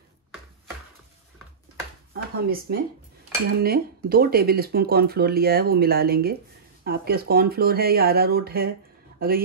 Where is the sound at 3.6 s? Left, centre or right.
Right.